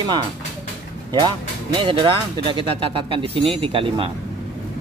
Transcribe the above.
Ya, ini saudara sudah kita catatkan di sini 35.